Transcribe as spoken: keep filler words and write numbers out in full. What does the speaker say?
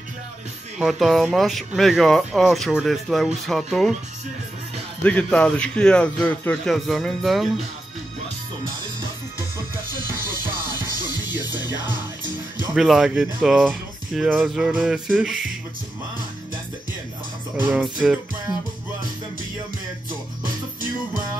Hatalmas, még a alsó rész lehúzható. Digitális kijelzőtől kezdve minden. Világít a kijelző rész is. Nagyon szép.